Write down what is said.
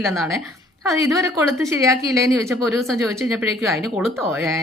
ഇല്ലെന്നാണ്. അത് ഇതുവരെ കൊളുത്ത് ശരിയാക്കിയില്ലേന്ന് ചോദിച്ചപ്പോൾ ഒരു ദിവസം ചോദിച്ചു കഴിഞ്ഞപ്പോഴേക്കും അതിന് കൊളുത്തോ?